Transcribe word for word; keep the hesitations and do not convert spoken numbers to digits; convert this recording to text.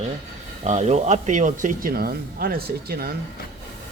아, 요 앞에 요 스위치는, 안에 스위치는.